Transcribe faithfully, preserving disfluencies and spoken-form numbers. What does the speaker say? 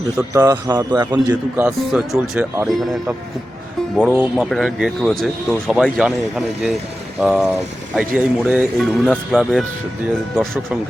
ভেতরটা তো এখন যেহেতু কাজ চলছে, আর এখানে একটা খুব বড় মাপের একটা গেট রয়েছে। তো সবাই জানে এখানে যে আইটিআই মোড়ে এই লুমিনাস ক্লাবের যে দর্শক সংখ্যা।